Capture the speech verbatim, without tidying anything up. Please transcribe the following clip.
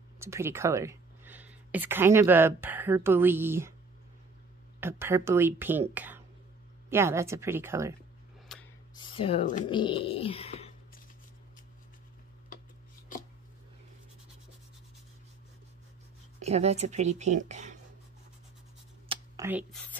It's a pretty color. It's kind of a purpley, a purpley pink. Yeah, that's a pretty color. So let me, yeah, that's a pretty pink. All right.